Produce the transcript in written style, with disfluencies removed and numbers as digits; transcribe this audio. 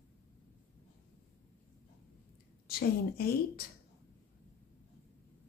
Chain 8.